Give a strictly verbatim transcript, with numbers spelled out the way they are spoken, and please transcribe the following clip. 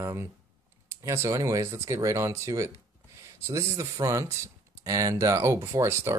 Um, yeah, so anyways, let's get right on to it. So this is the front, and uh, oh, before I start,